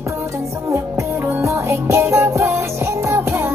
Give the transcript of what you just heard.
전속력으로 너에게 갈게.